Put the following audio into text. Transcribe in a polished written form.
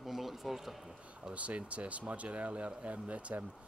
One we're looking forward to. I was saying to Smudger earlier that.